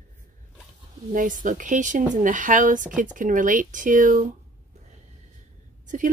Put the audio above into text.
Nice locations in the house kids can relate to. So if you